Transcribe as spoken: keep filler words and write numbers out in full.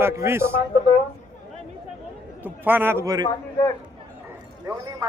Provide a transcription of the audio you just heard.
लाख वीस. तुफान हात गोरे.